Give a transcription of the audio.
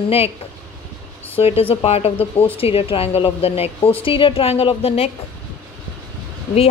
Neck. So it is a part of the posterior triangle of the neck. Posterior triangle of the neck, we